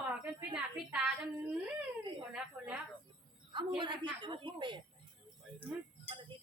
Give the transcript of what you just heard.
จนปิดหน้าปิดตาจน หมดแล้วหมดแล้ว เอามื้อวันอาทิตย์ วันที่ 8 วันอาทิตย์